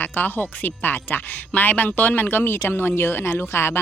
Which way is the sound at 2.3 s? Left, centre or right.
Left.